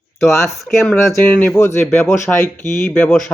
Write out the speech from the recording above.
তো আজকে আমরা জেনে নেব যে ব্যবসায় কি, ব্যবসা।